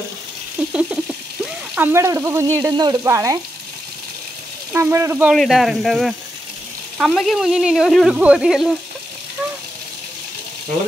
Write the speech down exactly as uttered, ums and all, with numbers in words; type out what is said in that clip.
അമ്മയുടെ ഉടുപ്പ് കുഞ്ഞിടുന്ന ഉടുപ്പാണേ. അമ്മയുടെ ഉടുപ്പ് അവൾ ഇടാറുണ്ട്. അത് അമ്മയ്ക്കും കുഞ്ഞിന് ഇനി ഒരു ഉടുപ്പ് മതിയല്ലോ.